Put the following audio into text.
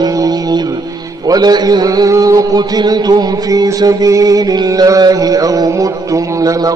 ولئن قتلتم في سبيل الله أو متم.